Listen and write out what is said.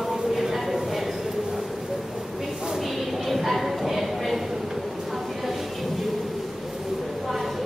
Will disadvantage, which will be disadvantage when considering in use. 1.